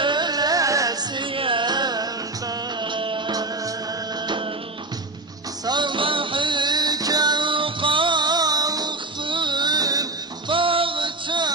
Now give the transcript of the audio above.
Ölesiyem ben. Sabah iken kalktım bahçe.